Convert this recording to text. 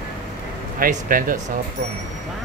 Ice blended sour prawn.